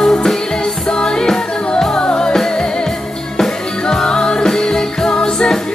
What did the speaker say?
Le storie d'amore e ricordi le cose più.